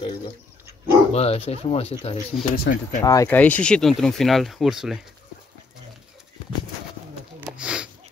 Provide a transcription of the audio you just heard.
Bă, așa e frumoasă tare, sunt interesante tare. Hai că ai ieșit și tu într-un final, ursule.